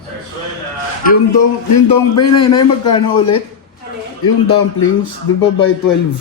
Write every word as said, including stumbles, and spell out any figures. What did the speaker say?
Yung dong, yung dongbei na inay, magkano ulit? Alin? Yung dumplings, di ba by twelve?